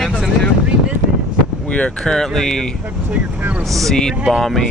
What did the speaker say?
We are currently seed bombing.